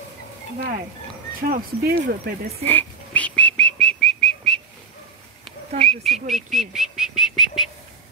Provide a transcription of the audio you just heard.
Vai. Tchau, subir, Jô, pra descer. Tá, Jô, segura aqui.